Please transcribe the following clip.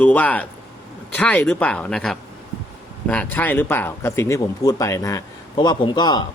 ดูว่า ใช่หรือเปล่านะครับ นะใช่หรือเปล่ากับสิ่งที่ผมพูดไปนะฮะเพราะว่าผมก็